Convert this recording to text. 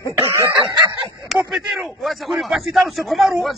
Bon, petit ro. Ouais, c'est comment? Kori baasi t'a ro, c'est comment ro? Ouais,